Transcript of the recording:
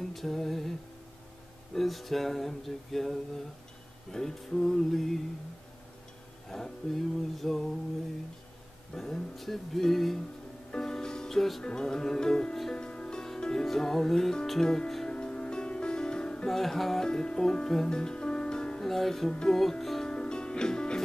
Tight this time together, gratefully. Happy was always meant to be. Just one look is all it took. My heart, it opened like a book.